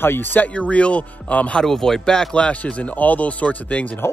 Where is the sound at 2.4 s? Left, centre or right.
Left.